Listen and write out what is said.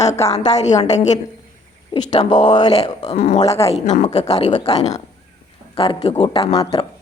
കാന്താരി ഉണ്ടെങ്കിൽ ഇഷ്ടംപോലെ മുളകായി നമുക്ക് കറി വെക്കാൻ, കറിക്ക് കൂട്ടാൻ മാത്രം.